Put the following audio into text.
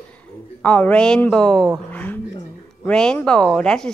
อ๋อ rainbow. Rainbow. That is.